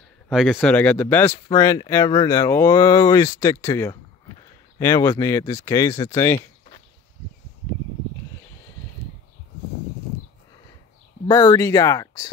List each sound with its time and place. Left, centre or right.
0.3 s speech: centre
11.2 s speech: centre